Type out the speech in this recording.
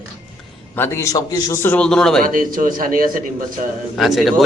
মাদি কি সবকিছু সুস্থ সবল তো না ভাই? মাদি ছানি আছে, ডিম বাচ্চা। আচ্ছা, এটা।